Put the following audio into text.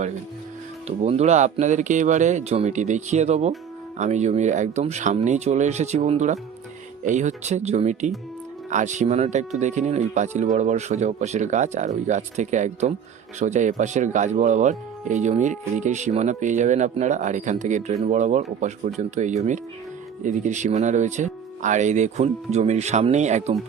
পারবেন। তো বন্ধুরা, আপনাদেরকে এবারে জমিটি দেখিয়ে দেবো। আমি জমির একদম সামনেই চলে এসেছি বন্ধুরা। এই হচ্ছে জমিটি। আর সীমানাটা একটু দেখে নিন, ওই পাঁচিল বরাবর সোজা ওপাশের গাছ, আর ওই গাছ থেকে একদম সোজা এপাশের গাছ বরাবর এই জমির এদিকের সীমানা পেয়ে যাবেন আপনারা। আর এখান থেকে ড্রেন বরাবর ওপাশ পর্যন্ত এই জমির এদিকের সীমানা রয়েছে। আর এই দেখুন, জমির সামনেই একদম।